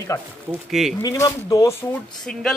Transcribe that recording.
گھٹ۔ Minimum 2 suit single.